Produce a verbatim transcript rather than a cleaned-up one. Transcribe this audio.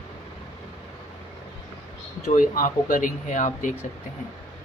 जो आंखों का रिंग है आप देख सकते हैं।